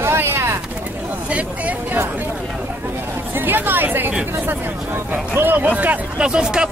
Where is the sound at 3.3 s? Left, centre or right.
Right.